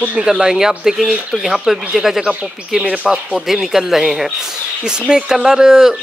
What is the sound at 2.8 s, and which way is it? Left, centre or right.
Speech, right.